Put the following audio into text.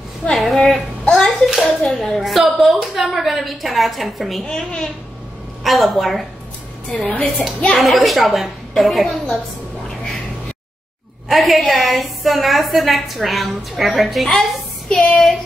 Whatever. Let's just go to another round. So both of them are going to be 10 out of 10 for me. I love water. 10 out of 10. Yeah. I don't know where the straw went, but okay. Everyone loves water. Okay, guys. So now it's the next round. Let's grab our drink. I'm scared.